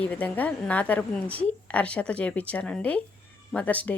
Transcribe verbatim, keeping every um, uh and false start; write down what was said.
ఈ విధంగా నా తరపు నుంచి హర్షతో చేపించానండి మదర్స్ డే.